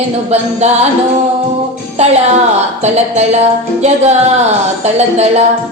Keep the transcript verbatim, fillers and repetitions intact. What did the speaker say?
ಬಂದಾನೋ, ತಳ ತಳ ತಳ ಜಗ ತಳ ತಳ.